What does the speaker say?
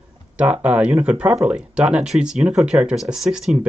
Unicode properly. .NET treats Unicode characters as 16-bit.